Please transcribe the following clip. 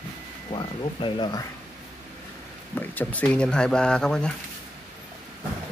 Quả lốp này là 700C x 23 các bác nhé.